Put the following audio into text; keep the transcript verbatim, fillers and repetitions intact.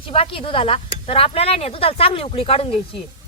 बाकी दुधाला, तर आपल्याला ना दुधाला चांगली उकळी काढून घ्यायची.